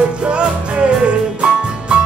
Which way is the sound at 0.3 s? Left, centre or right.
Right.